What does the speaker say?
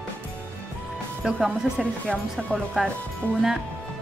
Lo que vamos a hacer es que vamos a colocar una